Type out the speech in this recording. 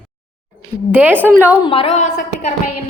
దేశంలో మరో ఆసక్తికరమైన.